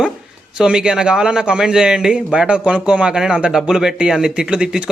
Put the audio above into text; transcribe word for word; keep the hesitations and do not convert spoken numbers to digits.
So మీకు ఏమైనా కావాలన్నా కామెంట్ చేయండి. బయట కొనుక్కోమాకని అంత డబ్బులు పెట్టి అన్ని తిట్లు తిట్టించుకో.